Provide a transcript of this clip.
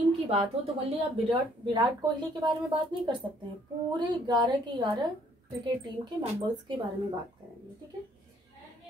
की बात हो तो ओनली आप विराट कोहली के बारे में बात नहीं कर सकते हैं, पूरे 11 के 11 क्रिकेट टीम के मेंबर्स के बारे में बात करेंगे, ठीक है।